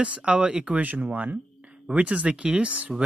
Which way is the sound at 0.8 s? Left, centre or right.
Right.